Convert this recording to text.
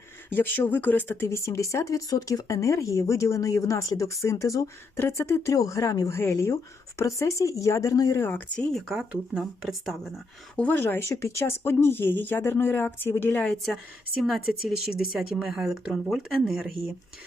Якщо використати 80% енергії, виділеної внаслідок синтезу 33 грамів гелію в процесі ядерної реакції, яка тут нам представлена. Вважай, що під час однієї ядерної реакції виділяється 17,6 мегаелектронвольт енергії.